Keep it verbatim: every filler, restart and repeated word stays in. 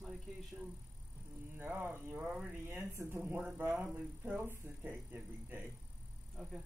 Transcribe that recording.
Medication? No, you already answered the one about how many pills to take every day. Okay.